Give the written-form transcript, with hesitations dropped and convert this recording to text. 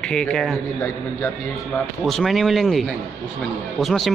ठीक है। LED light मिल जाती है इसमें आपको। उसमें नहीं मिलेंगी? नहीं, उसमें नहीं है। उसमें।